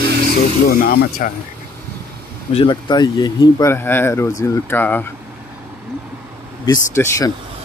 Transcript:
सोकलो नाम अच्छा है। मुझे लगता है यहीं पर है रोजिल का बस स्टेशन।